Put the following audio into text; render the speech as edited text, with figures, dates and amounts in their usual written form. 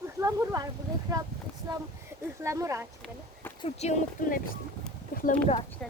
Ihlamur var burada. Ihlamur ağaçları. Türkçeyi unuttum demiştim. Ihlamur ağaçları.